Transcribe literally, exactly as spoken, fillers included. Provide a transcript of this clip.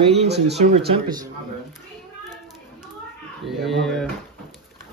Radiance and Silver Tempest. Yeah.